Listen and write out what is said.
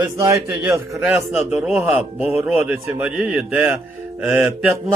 Ви знаєте, є хресна дорога Богородиці Марії, де 15